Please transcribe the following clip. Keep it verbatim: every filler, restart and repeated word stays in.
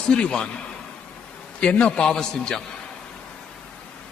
சிறுவான் என்ன பாவம் செஞ்சான்?